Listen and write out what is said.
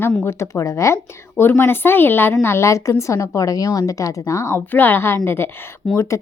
முகூர்த்த புடவை. ஒரு மனசாக எல்லாரும் நல்லா இருக்குன்னு சொன்ன புடவையும் வந்துட்டு அதுதான். அவ்வளோ அழகாக இருந்தது முகூர்த்த.